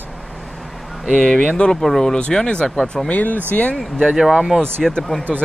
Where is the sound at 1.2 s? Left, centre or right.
Centre.